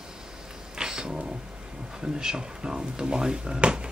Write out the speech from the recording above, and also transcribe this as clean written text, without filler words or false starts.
So I'll finish off now with the white there.